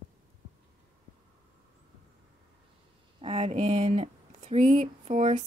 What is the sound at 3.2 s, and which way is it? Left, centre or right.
Speech, right.